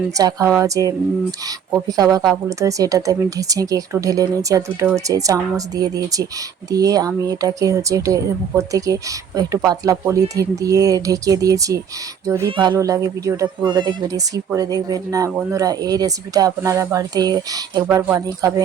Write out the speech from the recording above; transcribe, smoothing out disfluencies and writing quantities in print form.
চা খাওয়া যে কফি খাওয়া কাপগুলোতে, সেটাতে আমি ছেঁকে একটু ঢেলে নিয়েছি আর দুটো হচ্ছে চামচ দিয়ে দিয়েছি। দিয়ে আমি এটাকে হচ্ছে একটু উপর থেকে একটু পাতলা পলিথিন দিয়ে ঢেকে দিয়েছি। যদি ভালো লাগে ভিডিওটা পুরোটা দেখবেন, স্কিপ করে দেখবেন না বন্ধুরা। এই রেসিপিটা আপনারা বাড়িতে একবার বানিয়ে খাবেন।